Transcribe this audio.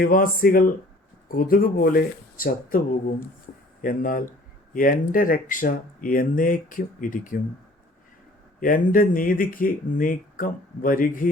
നിവാസികൾ കൊതുകുപോലെ ചത്തുപോകും. എന്നാൽ എന്റെ രക്ഷ എന്നേക്കും ഇരിക്കും. എന്റെ നീതിക്ക് നീക്കം വരികയില്ല.